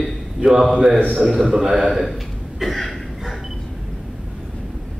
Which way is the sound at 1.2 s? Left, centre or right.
Centre.